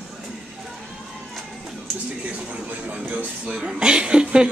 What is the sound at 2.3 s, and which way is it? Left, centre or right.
Speech, right.